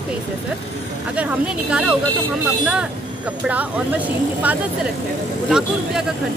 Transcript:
Space है sir. अगर हमने निकाला होगा तो हम अपना कपड़ा और मशीन हिफाजत से रखें। वो लाखों रुपया का खर्च।